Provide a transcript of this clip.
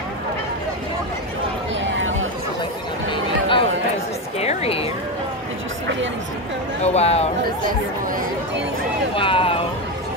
Yeah. Oh, this is scary. Did you see Danny Zuko though? Oh, wow. What is this one? Wow.